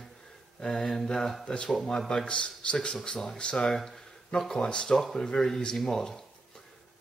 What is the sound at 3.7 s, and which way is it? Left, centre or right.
Speech, centre.